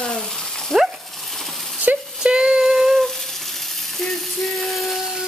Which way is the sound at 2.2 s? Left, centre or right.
Centre.